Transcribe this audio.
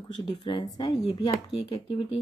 कुछ डिफरेंस है, ये भी आपकी एक एक्टिविटी।